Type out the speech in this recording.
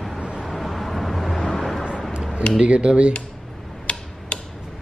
Indicator भी।